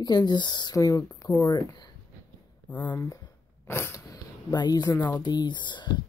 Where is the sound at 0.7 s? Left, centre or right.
Left.